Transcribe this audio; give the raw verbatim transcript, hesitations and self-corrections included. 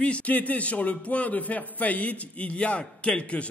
Suisse qui était sur le point de faire faillite il y a quelques heures.